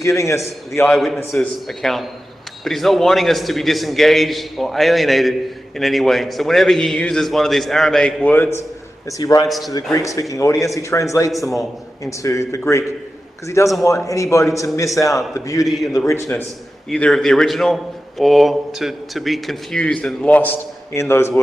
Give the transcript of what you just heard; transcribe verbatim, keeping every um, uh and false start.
Giving us the eyewitness's account. But he's not wanting us to be disengaged or alienated in any way. So whenever he uses one of these Aramaic words, as he writes to the Greek-speaking audience, he translates them all into the Greek, because he doesn't want anybody to miss out the beauty and the richness, either of the original or to, to be confused and lost in those words.